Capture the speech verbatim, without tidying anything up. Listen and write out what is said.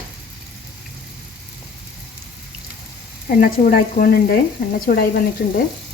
എണ്ണ ചൂടായിക്കൊണ്ടുണ്ട്. എണ്ണ ചൂടായി വന്നിട്ടുണ്ട്.